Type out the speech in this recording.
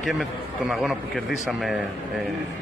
Και με τον αγώνα που κερδίσαμε.